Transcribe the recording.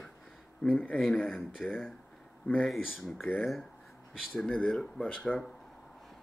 Min eyne ente, me ismuke, işte nedir başka?